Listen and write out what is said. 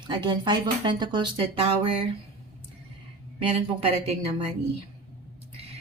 Again, Five of Pentacles, the Tower. Meron pong parating na money.